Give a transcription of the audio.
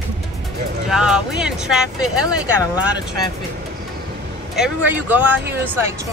Y'all, we in traffic. LA got a lot of traffic. Everywhere you go out here, it's like